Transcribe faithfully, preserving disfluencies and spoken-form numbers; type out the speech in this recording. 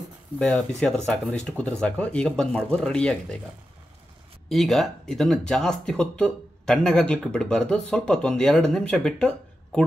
ಬಿಸಿ ಆದ್ರೆ ಸಾಕಂದ್ರೆ ಇಷ್ಟು ಕುದ್ರೆ ಸಾಕು. ಈಗ ಬಂದ್ ಮಾಡ್ಬೋದು, ರೆಡಿಯಾಗಿದೆ. ಈಗ ಈಗ ಇದನ್ನು ಜಾಸ್ತಿ ಹೊತ್ತು ತಣ್ಣಗಾಗ್ಲಿಕ್ಕೆ ಬಿಡಬಾರ್ದು, ಸ್ವಲ್ಪ ಹೊತ್ತು ಒಂದು ಎರಡು ನಿಮಿಷ ಬಿಟ್ಟು.